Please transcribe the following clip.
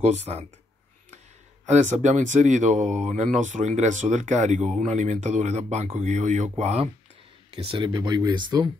Costante. Adesso abbiamo inserito nel nostro ingresso del carico un alimentatore da banco che ho io qua, che sarebbe poi questo.